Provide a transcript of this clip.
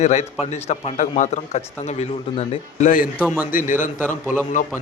రైతు పండించిన పంటకు మాత్రం ఖచ్చితంగా విలువ ఉంటుందండి. ఇలా ఎంతో మంది నిరంతరం పొలంలో.